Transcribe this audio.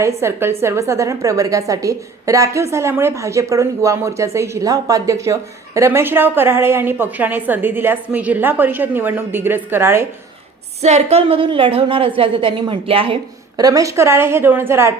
Circle सर्वसाधारण प्रवर्गासाठी राखीव झाल्यामुळे भाजपकडून युवा मोर्चाचे जिल्हा उपाध्यक्ष रमेशराव कराळे यांनी पक्षाने संधी दिल्यास मी जिल्हा परिषद निवडणूक दिग्रस कऱ्हाळे सर्कलमधून लढवणार असल्याचं त्यांनी म्हटले आहे. रमेश कराळे हे 2008.